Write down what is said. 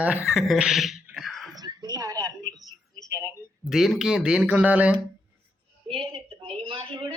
సిగ్గున్నారా నీకు సిగ్గు శరం? దేనికి ఉండాలి? మీరే చెప్తున్నా ఈ మాటలు కూడా.